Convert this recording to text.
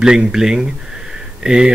Bling bling. Et